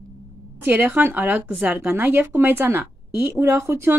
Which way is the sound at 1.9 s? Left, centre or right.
Right.